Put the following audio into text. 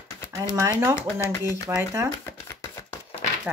Einmal noch und dann gehe ich weiter.